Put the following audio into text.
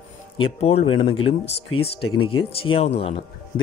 എപ്പോൾ വേണമെങ്കിലും squeeze technique ചെയ്യാവുന്നതാണ്.